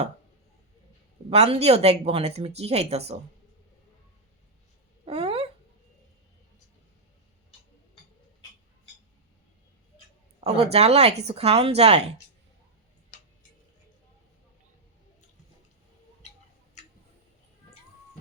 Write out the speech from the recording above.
বান্দিও দেখবো হনে তুমি কি খাইতাছো। অগো জ্বালায় কিছু খাওন যায়।